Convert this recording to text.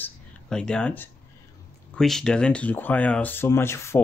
Like that, which doesn't require so much force.